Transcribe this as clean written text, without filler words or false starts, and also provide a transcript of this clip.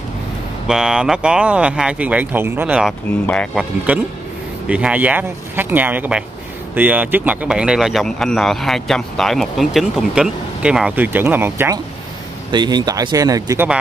Và nó có hai phiên bản thùng, đó là thùng bạc và thùng kính. Thì hai giá nó khác nhau nha các bạn. Thì trước mặt các bạn đây là dòng N200 tải 1,9 tấn thùng kính, cái màu tiêu chuẩn là màu trắng. Thì hiện tại xe này chỉ có 3.